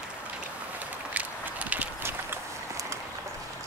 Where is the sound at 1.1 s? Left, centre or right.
Right.